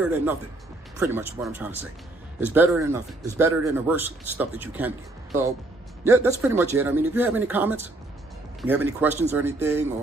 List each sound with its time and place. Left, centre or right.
0.0 s speech: centre
6.0 s speech: centre